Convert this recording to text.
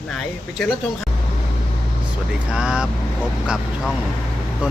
ไหนไปเชิญรับชมครับ สวัสดีครับ พบกับช่องต้น